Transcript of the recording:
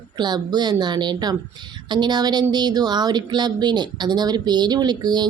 Club എന്നാണ് കേട്ടോ. അങ്ങനെ അവരെന്ത് ചെയ്തു? ആ ഒരു ക്ലബിന് അതിനവർ പേര് വിളിക്കുകയും.